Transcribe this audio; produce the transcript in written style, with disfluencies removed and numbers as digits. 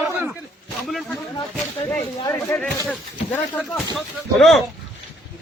Hello.